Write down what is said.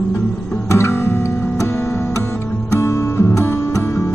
(no speech)